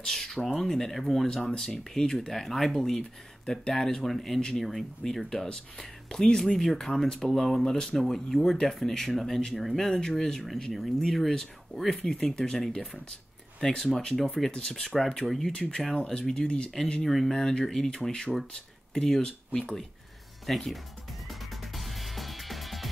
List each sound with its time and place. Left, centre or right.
0.0 s speech: centre
1.2 s speech: centre
14.5 s speech: left
15.2 s speech: centre
15.9 s speech: left
17.3 s speech: centre
20.4 s speech: centre
21.3 s music: centre